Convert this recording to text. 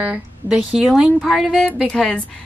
The healing part of it, because